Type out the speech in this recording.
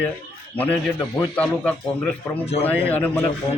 મને જે ડભોઈ તાલુકા કોંગ્રેસ પ્રમુખ બનાવી અને મને.